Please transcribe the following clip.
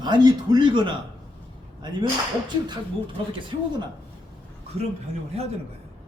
많이 돌리거나 아니면 억지로 다 몸을 돌아서 이렇게 세우거나 그런 변형을 해야 되는 거예요.